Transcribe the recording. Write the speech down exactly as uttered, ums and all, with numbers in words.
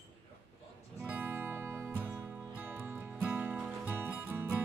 (no speech)